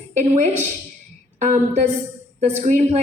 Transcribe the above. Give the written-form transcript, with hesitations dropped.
In which the screenplay.